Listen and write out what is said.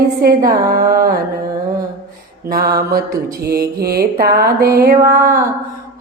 ऐसे दान. नाम तुझे घेता देवा.